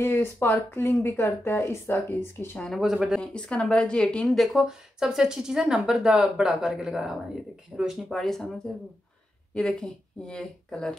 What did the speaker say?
ये स्पार्कलिंग भी करता है, इस तरह की इसकी शाइन है, बहुत ज़बरदस्त। इसका नंबर है जी 18। देखो सबसे अच्छी चीज़ है नंबर बड़ा करके लगाया हुआ है। ये देखें रोशनी पा रही है सामने से, ये देखें ये कलर।